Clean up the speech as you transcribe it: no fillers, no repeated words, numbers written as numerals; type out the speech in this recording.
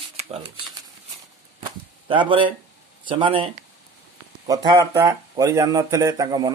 ପାରୁଛି। ତାପରେ ସେମାନେ କଥାବାର୍ତ୍ତା କରି ଜାଣିନଥିଲେ, ତାଙ୍କ ମନ।